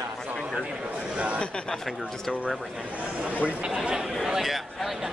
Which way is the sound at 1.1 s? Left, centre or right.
Right.